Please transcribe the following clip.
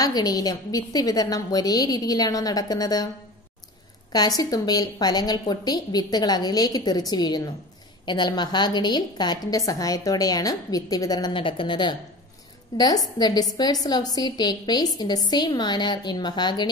മഹാഗണിയിലും വിത്ത് വിതരണം ഒരേ രീതിയിലാണോ നടക്കുന്നത്? കാശിത്തുമ്പയിൽ ഫലങ്ങൾ പൊട്ടി വിത്തുകൾ അകലേക്ക് തെറിച്ചു വീഴുന്നു. എന്നാൽ മഹാഗണിയിൽ കാറ്റിന്റെ സഹായത്തോടെയാണ് വിത്ത് വിതരണം നടക്കുന്നത്. Does the dispersal of seed take place in the same manner in mahogany?